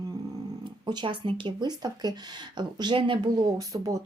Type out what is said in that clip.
учасників виставки вже не було у суботу.